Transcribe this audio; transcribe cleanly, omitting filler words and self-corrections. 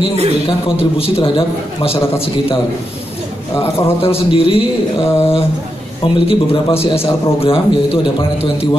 Ingin memberikan kontribusi terhadap masyarakat sekitar. AccorHotels sendiri memiliki beberapa CSR program, yaitu ada Planet 21.